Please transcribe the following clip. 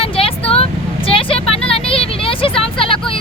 చేస్తూ చేసే పనులన్నీ ఈ విదేశీ సంస్థలకు.